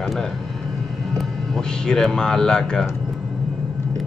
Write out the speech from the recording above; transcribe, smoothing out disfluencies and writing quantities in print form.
Ναι. Όχι ρε μαλάκα.